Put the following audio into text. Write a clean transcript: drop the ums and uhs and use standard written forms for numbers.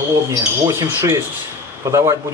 Лобня 8-6. Подавать будет.